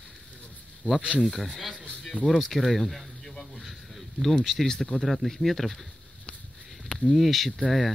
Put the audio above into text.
Лапшинка, Боровский район. Дом 400 квадратных метров, не считая